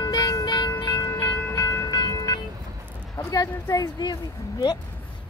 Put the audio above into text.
Ding, ding, ding, ding, ding, ding, ding. Hope you guys enjoyed today's video.